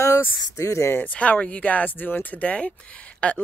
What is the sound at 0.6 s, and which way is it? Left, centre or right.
Speech, left.